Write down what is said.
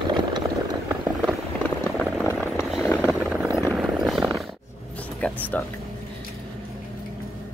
Got stuck.